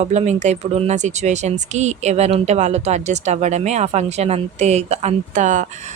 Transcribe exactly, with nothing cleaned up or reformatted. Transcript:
ఇంకా ఇప్పుడు ఉన్న సిచ్యువేషన్స్కి ఎవరు ఉంటే వాళ్ళతో అడ్జస్ట్ అవ్వడమే. ఆ ఫంక్షన్ అంతే అంత.